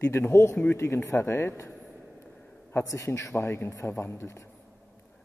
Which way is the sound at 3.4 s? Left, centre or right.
Left.